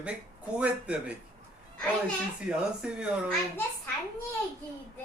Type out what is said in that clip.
Demek kuvvet demek. Onun için siyahı seviyorum. Anne, sen niye giydin?